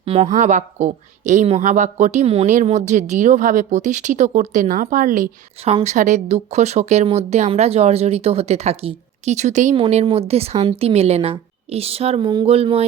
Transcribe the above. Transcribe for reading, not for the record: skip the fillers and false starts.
মহাবাক্য। এই মহাবাক্যটি মনের মধ্যে দৃঢ়ভাবে প্রতিষ্ঠিত করতে না পারলে সংসারের দুঃখ শোকের মধ্যে আমরা জর্জরিত হতে থাকি, কিছুতেই মনের মধ্যে শান্তি মেলে না। ঈশ্বর মঙ্গলময়।